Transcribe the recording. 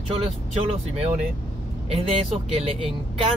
Cholo Simeone es de esos que le encanta.